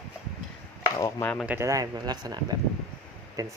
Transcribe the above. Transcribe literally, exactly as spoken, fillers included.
เอาออกมามันก็จะได้ลักษณะแบบเป็น